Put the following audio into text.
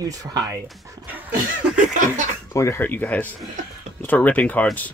You try. I'm going to hurt you guys. Start ripping cards.